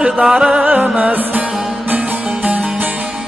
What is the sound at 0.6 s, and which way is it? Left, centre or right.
Music, right.